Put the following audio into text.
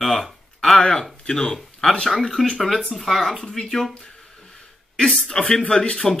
Ja. Ah ja, genau. Hatte ich angekündigt beim letzten Frage-Antwort-Video. Ist auf jeden Fall nicht vom